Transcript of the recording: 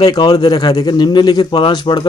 एक और दे रखा है, देखिए निम्नलिखित पदांश पढ़कर।